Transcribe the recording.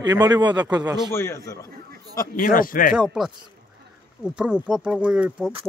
Ima li voda kod vas? Drugo jezero. Ima sve. Ceo plac. U prvu poplavu je